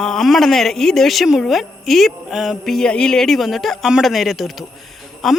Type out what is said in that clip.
അമ്മയുടെ നേരെ ഈ ദേഷ്യം മുഴുവൻ ഈ ലേഡി വന്നിട്ട് അമ്മയുടെ നേരെ തീർത്തു. അമ്മ.